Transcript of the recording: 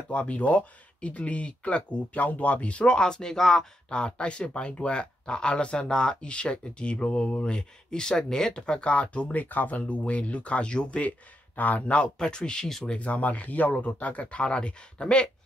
သွားပြီးတော့ အီတလီကလပ်ကိုပြောင်းသွားပြီ။ဆိုတော့ Arsenal ကဒါတိုက်စစ်ပိုင်းအတွက်ဒါ Alexander Isak ဒီဘလို Isak နဲ့တစ်ဖက်က Dominic Calvert-Lewin၊ Luka Jovic ဒါနောက် Patrick Schick ဆိုတဲ့ကစားသမား၄ယောက်လောက်တော့ target ထားတာတယ်။ဒါပေမဲ့